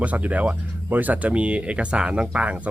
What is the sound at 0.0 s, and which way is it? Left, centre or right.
Speech, right.